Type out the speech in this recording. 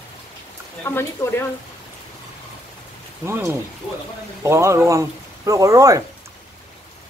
เอามานี่ตัวเดียว ของอร่อย อร่อย